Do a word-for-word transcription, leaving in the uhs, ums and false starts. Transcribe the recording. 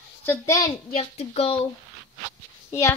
So then you have to go, you have